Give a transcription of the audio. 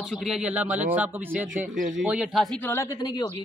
शुक्रिया जी, अल्लाह मलिक साहब को भी सेहत दे। और ये 88 करोला कितने की होगी?